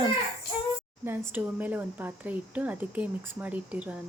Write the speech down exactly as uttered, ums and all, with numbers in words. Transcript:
ನಾನು ಸ್ಟವ್ ಮೇಲೆ ಒಂದು ಪಾತ್ರೆ ಇಟ್ಟು ಅದಕ್ಕೆ ಮಿಕ್ಸ್ ಮಾಡಿ ಇಟ್ಟಿರೋ.